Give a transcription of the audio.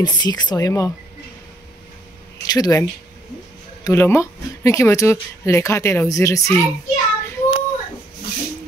Sik sawi emaw thu duh em duh lo maw Rinkima chu lehkha te alo zir asin.